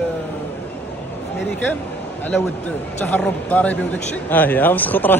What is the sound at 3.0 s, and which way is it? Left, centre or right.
Speech, centre.